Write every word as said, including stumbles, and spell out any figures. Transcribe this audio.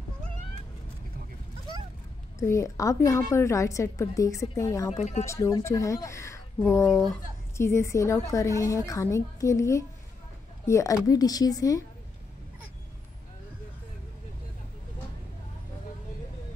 तो ये आप यहाँ पर राइट साइड पर देख सकते हैं, यहाँ पर कुछ लोग जो हैं वो चीज़ें सेल आउट कर रहे हैं खाने के लिए। ये अरबी डिशेस हैं।